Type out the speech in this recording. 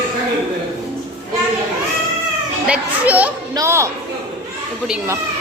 தட்சு, no. இப்படிங்கம்மா.